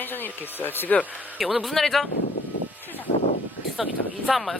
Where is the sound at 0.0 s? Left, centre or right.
Left.